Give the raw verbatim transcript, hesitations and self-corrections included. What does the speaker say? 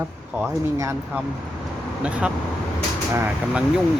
ขอให้มีงานทำ นะครับ อ่ากำลังยุ่ง